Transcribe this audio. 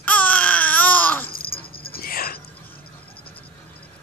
Yeah.